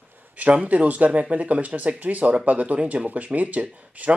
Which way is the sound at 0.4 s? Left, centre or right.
Right.